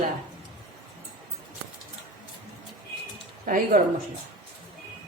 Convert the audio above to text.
শাহি গরম মশলা।